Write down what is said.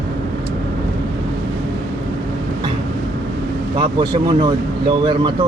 Tapos sumunod, Lower Mato.